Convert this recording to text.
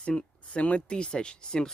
7700.